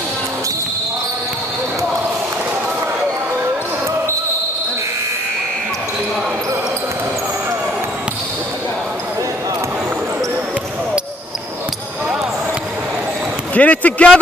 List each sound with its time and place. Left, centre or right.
13.6 s speech: left